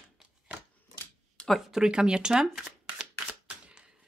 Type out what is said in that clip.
Oj, trójka mieczy.